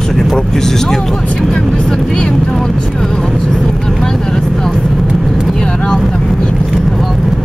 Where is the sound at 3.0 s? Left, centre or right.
Centre.